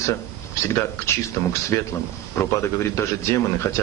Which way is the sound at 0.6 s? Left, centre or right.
Left.